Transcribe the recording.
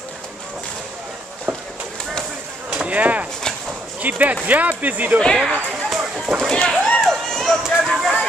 Yeah. Keep that jab busy though, Kevin.